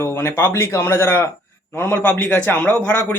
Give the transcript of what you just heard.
মানে পাবলিক, আমরা যারা নর্মাল পাবলিক আছে আমরাও ভাড়া করি।